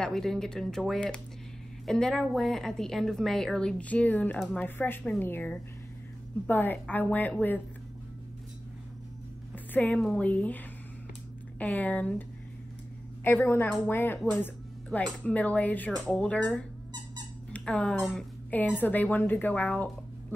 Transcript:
That we didn't get to enjoy it. And then I went at the end of May, early June of my freshman year, but I went with family, and everyone that went was like middle-aged or older. And so they wanted to go out.